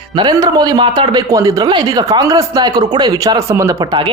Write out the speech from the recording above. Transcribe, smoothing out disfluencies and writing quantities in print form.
ನರೇಂದ್ರ ಮೋದಿ ಮಾತಾಡಬೇಕು ಅಂದಿದ್ರಲ್ಲ, ಇದೀಗ ಕಾಂಗ್ರೆಸ್ ನಾಯಕರು ಕೂಡ ಈ ವಿಚಾರಕ್ಕೆ ಸಂಬಂಧಪಟ್ಟ ಹಾಗೆ.